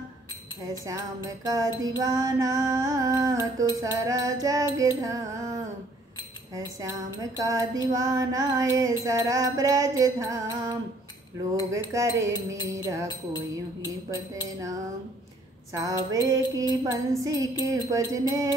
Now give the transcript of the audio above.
है श्याम का दीवाना तो सारा जग धाम, है श्याम का दीवाना ये सारा ब्रज धाम। लोग करे मीरा को यूं ही बदनाम। सावरे की बंसी के बजने।